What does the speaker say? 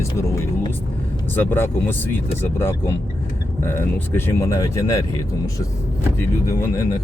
Здоровий глузд, за браком освіти, за браком, ну, скажімо, навіть енергії, тому що ті люди, вони не